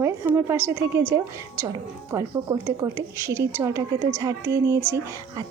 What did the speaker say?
হয়ে আমার পাশে থেকে যেও। চলো, গল্প করতে করতে সিঁড়ির জলটাকে তো ঝাড় দিয়ে নিয়েছি। আর